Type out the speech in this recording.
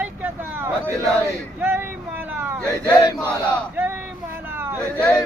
ఐక్యత. జై మాలా. జై జై మాలా. జై మాలా. జై జై.